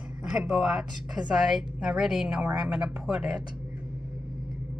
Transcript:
I bought, because I already know where I'm going to put it.